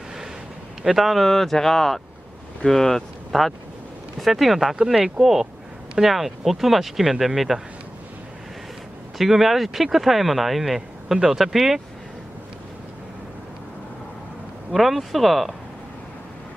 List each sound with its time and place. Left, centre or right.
0.9 s speech: centre
9.2 s speech: centre
14.7 s speech: centre